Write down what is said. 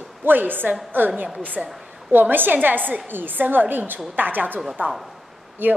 未生恶念不生。我们现在是以身恶令除，大家做得到了，因为。